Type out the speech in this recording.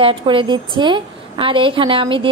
Add করে দিচ্ছি। আর এখানে আমি দিয়ে